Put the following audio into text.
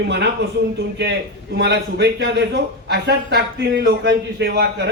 मनापासून तुम्हाला शुभेच्छा देतो. अशाच ताकदीने लोकांची सेवा करत.